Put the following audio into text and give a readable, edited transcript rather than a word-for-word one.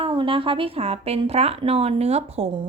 นะคะพี่ขาเป็นพระนอนเนื้อผง